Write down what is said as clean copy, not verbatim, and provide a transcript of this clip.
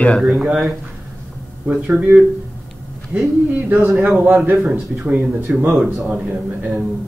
The green guy with Tribute, he doesn't have a lot of difference between the two modes on him, and